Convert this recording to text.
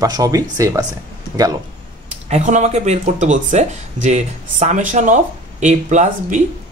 বা সবই সেভ আছে, গেল। এখন আমাকে বের করতে বলছে যে summation of A plus B।